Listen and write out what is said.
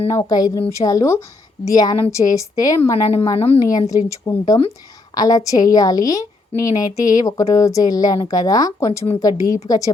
ఒక 5 నిమిషాలు ధ్యానం చేస్తే మనని మనం నియంత్రించుకుంటాం. అలా చేయాలి. నేనైతే ఒకరోజు వెళ్ళాను కదా, కొంచెం ఇంకా డీప్గా.